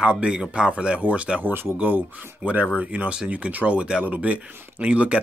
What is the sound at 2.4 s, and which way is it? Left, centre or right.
Speech, right.